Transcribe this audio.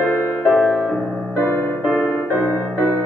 (no speech)